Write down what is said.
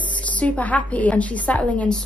Super happy and she's settling in.